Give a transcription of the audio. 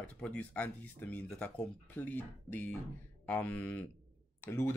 To produce antihistamines that are completely ludicrous.